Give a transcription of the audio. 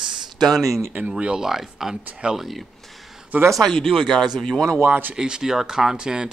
Stunning in real life, I'm telling you. So that's how you do it, guys. If you want to watch HDR content